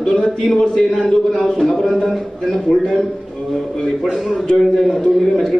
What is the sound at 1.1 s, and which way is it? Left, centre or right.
A man's voice, centre.